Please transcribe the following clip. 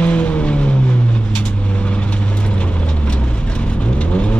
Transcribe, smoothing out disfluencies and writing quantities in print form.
(no speech)